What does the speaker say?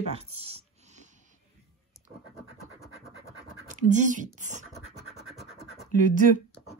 C'est parti. 18. Le 2.